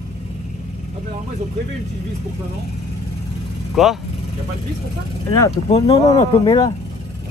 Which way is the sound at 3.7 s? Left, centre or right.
Centre.